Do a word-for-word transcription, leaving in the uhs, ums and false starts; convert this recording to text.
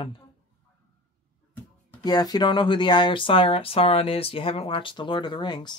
Yeah, if you don't know who the Eye of Sauron is, you haven't watched The Lord of the Rings.